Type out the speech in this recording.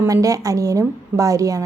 അമ്മന്റെ അനിയനും ഭാര്യയാണ്.